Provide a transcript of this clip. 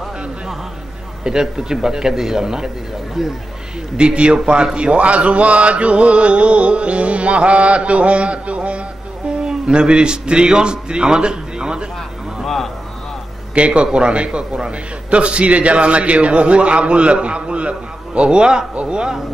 এটা কিছু ব্যাখ্যা দিলাম না। দ্বিতীয় পাঠ, ওয়া আজওয়াজুহু উম্মাহাতুহুম, নবীর স্ত্রীগণ আমাদের কে কয় কোরআনে? তাফসীরে জালালনা কে ওহুয়া আবুল লাকুম, ওহুয়া।